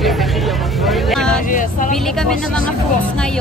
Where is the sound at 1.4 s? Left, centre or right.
Left.